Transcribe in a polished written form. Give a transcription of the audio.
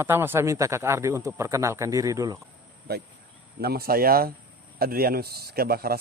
Pertama saya minta Kakak Ardi untuk perkenalkan diri dulu. Baik, nama saya Adrianus Kebakara